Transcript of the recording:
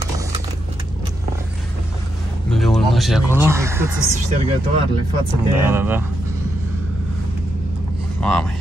BMW-ul nostru e acolo. Ce micuță sunt ștergătoarele față de... Da, da, da. Mamă.